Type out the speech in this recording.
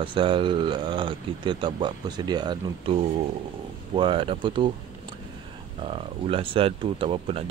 Pasal kita tak buat persediaan untuk buat apa tu, ulasan tu tak berapa nak.